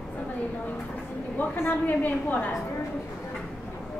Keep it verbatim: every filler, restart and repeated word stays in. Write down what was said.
Somebody no interested. 我看他们愿不愿意过来。